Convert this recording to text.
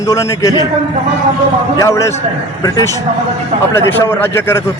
आंदोलने केली. यावेळेस ब्रिटिश आपल्या देशावर राज्य करत होते.